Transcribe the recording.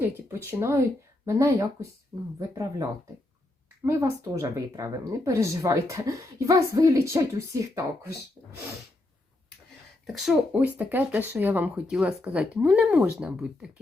І починають мене якось, ну, виправляти. Ми вас теж виправимо, не переживайте. І вас вилічать усіх також. Так що ось таке те, що я вам хотіла сказати. Ну, не можна бути таким.